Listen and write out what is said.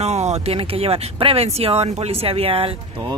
Tiene que llevar? Prevención, policía vial. Todo.